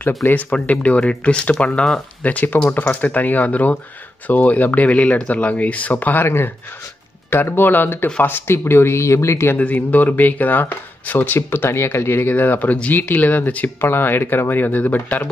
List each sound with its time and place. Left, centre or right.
0.2 s speech: left
9.6 s speech: left